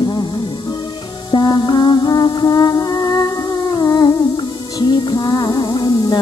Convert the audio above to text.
大海去看。